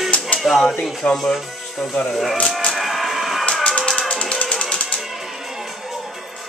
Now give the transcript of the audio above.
Ah, I didn't combo. Still got it.